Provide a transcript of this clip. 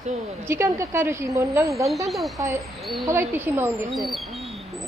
時間かかるし、もうだんだんだんだん乾いてしまうんです。